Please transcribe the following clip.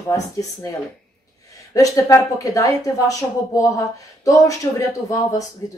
Вас тіснили. Ви ж тепер покидаєте вашого Бога, того, що врятував вас від